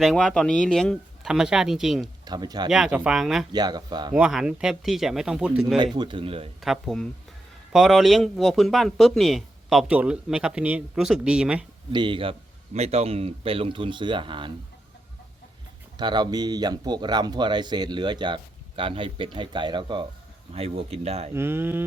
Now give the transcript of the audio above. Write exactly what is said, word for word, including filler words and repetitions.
แสดงว่าตอนนี้เลี้ยงธรรมชาติจริง ธรรมชาติ ๆหญ้ากับฟางนะ หญ้ากับฟาง หัวหันแทบที่จะไม่ต้องพูดถึงเลย ไม่พูดถึงเลย ครับผม พอเราเลี้ยงวัวพื้นบ้านปุ๊บนี่ ตอบโจทย์ไหมครับทีนี้รู้สึกดีไหม ดีครับ ไม่ต้องไปลงทุนซื้ออาหาร ถ้าเรามีอย่างพวกรำพวกอะไรเศษเหลือจากการให้เป็ดให้ไก่เราก็ให้วัวกินได้ อืม